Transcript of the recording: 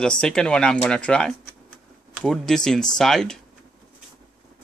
The second one I'm gonna try. Put this inside.